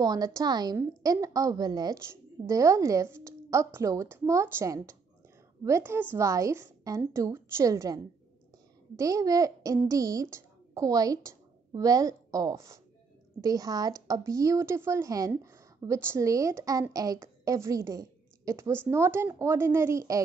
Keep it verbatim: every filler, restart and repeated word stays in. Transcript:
Upon a time in a village there lived a cloth merchant with his wife and two children. They were indeed quite well off. They had a beautiful hen which laid an egg every day. It was not an ordinary egg.